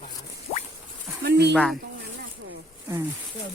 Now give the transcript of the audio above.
มันมี บาน ตรงนั้นน่ะเธอ อืม